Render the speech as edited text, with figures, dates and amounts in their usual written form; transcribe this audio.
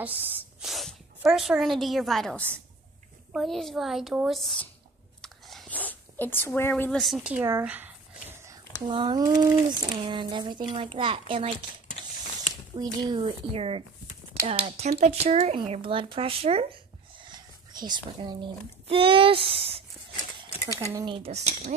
First, we're gonna do your vitals. What is vitals? It's where we listen to your lungs and everything like that. And like, we do your temperature and your blood pressure. Okay, so we're gonna need this. We're gonna need this.